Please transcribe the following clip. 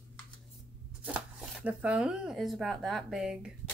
The phone is about that big.